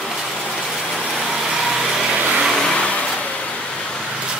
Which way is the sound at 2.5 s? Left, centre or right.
Centre.